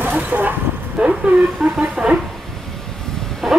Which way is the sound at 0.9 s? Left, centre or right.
Right.